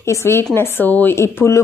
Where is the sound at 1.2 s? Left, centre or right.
Left.